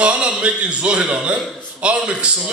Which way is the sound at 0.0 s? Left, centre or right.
Right.